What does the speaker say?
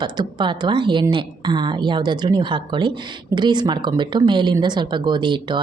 ತುಪ್ಪ ಅಥವಾ ಎಣ್ಣೆ ಯಾವುದಾದ್ರೂ ನೀವು ಹಾಕ್ಕೊಳ್ಳಿ. ಗ್ರೀಸ್ ಮಾಡ್ಕೊಂಬಿಟ್ಟು ಮೇಲಿಂದ ಸ್ವಲ್ಪ ಗೋಧಿ ಹಿಟ್ಟು.